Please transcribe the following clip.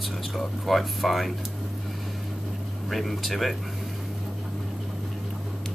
So it's got a quite fine rim to it.